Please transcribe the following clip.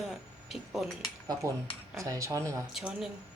พริกป่น ปลาป่นใส่ช้อนหนึ่งเหรอ ช้อนหนึ่ง